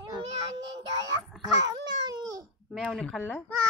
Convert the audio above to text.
म्यावने खाल्लं.